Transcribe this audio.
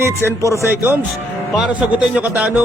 Minutes and 4 seconds para sagutin yung katanungan.